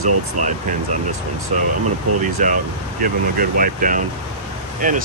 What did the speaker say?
Old slide pins on this one. So I'm gonna pull these out, give them a good wipe down and a